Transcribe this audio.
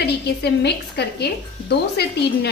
तरीके से मिक्स करके 2 से 3 मिनट।